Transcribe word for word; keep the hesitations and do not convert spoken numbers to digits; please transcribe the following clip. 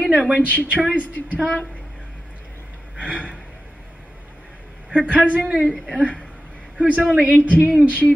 When she tries to talk, her cousin, uh, who's only eighteen, she